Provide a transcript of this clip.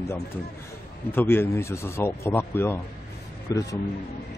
아무튼 인터뷰에 응해 주셔서 고맙고요. 그래서 좀.